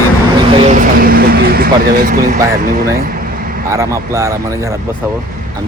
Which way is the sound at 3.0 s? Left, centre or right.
Right.